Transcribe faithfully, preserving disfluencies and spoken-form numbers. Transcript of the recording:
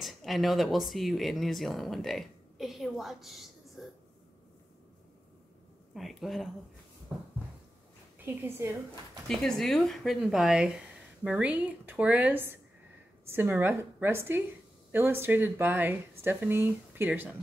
I know that we'll see you in New Zealand one day. If he watches it. All right, go ahead, Olive. Peekazoo. Peekazoo, written by Marie Torres Cimarusti, illustrated by Stephanie Peterson.